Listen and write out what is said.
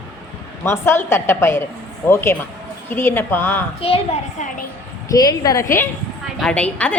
மசால் தட்டைப்பயிறு. ஓகேம்மா. இது என்னப்பா? கேழ்வரகு அடை. கேழ்வரகு அடை. அதில்.